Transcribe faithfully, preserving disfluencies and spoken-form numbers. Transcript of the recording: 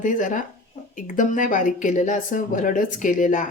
ते जरा एकदम नाही बारीक केलेला, असं भरडच केलेला.